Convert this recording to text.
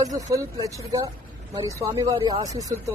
రోజు full fledged గా మరి స్వామివారి ఆశీస్సులతో.